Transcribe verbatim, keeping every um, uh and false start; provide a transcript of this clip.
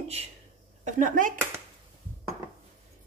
Of nutmeg.